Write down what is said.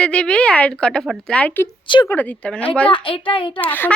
দিবি আর কটা ফটো, আর কিচ্ছু করে দিতে হবে না, বল। এটা এটা এখন।